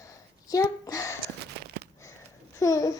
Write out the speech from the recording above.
Yep.